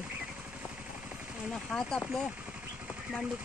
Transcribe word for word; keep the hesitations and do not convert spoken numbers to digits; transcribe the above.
आणि हात आपले मांडी.